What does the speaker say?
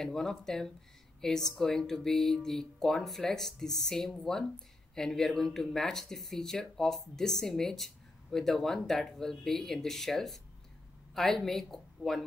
And one of them is going to be the cornflakes, the same one, and we are going to match the feature of this image with the one that will be in the shelf. I'll make one.